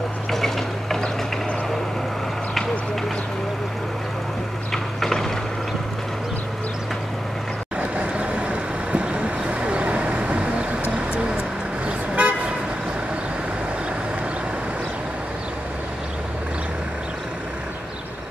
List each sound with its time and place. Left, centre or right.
0.3 s ratchet: centre
5.0 s a sound: centre
7.9 s vehicle: right
11.1 s toot: right